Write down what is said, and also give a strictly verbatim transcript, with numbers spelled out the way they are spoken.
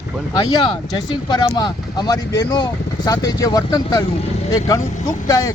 અહીંયા જયસિંહપરામાં અમારી બહેનો સાથે જે વર્તન થયું એ ઘણું દુઃખદાયક.